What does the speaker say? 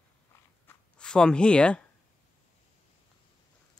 From here.